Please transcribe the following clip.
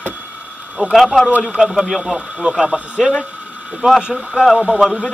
O cara parou ali o cara do caminhão pra colocar abastecer, né? Eu tô achando que o barulho veio.